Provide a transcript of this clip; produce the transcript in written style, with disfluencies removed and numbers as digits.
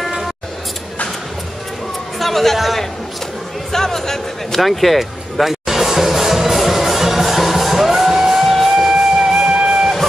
Samo za tebe. Samo za tebe. Danke. Danke.